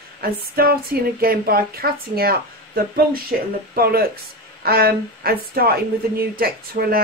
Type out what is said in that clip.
and starting again by cutting out the bullshit and the bollocks, and starting with a new deck to allow